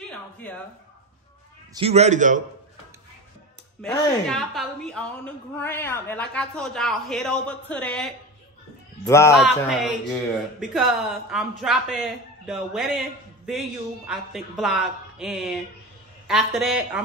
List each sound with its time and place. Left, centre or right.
1.7 s a man's voice: centre
3.8 s a woman's voice: centre